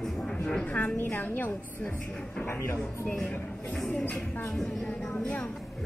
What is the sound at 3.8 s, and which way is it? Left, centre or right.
Speech, left.